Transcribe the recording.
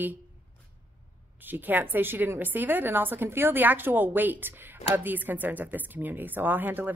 She can't say she didn't receive it, and also can feel the actual weight of these concerns of this community. So I'll hand deliver.